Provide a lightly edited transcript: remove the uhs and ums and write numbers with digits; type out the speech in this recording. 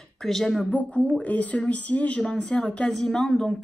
que j'aime beaucoup. Et celui-ci, je m'en sers quasiment donc.